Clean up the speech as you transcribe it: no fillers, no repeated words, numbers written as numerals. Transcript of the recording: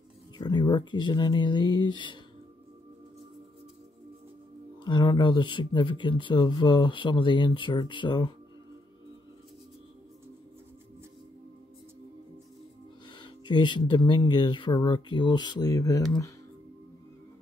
Is there any rookies in any of these? I don't know the significance of some of the inserts, so. Jasson Dominguez for rookie. We'll sleeve him.